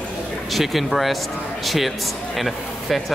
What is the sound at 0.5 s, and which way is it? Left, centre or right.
A man's voice, centre.